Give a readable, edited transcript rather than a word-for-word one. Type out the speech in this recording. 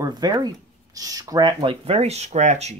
Were very scratchy.